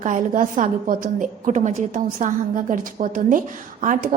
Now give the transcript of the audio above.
కాయలుగా సాగిపోతుంది. కుటుంబ జీవితం ఉత్సాహంగా గడిచిపోతుంది. ఆర్థిక